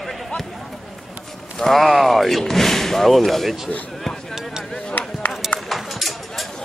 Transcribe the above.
Ay, cago en la leche.